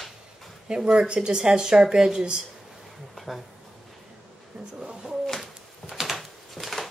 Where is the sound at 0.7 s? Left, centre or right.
Centre.